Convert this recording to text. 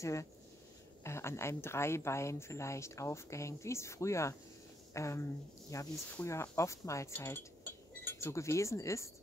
An einem Dreibein vielleicht aufgehängt, wie es früher oftmals halt so gewesen ist.